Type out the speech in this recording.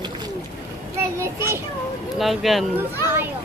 Logan.